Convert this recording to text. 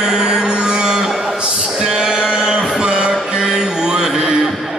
The stair fucking way.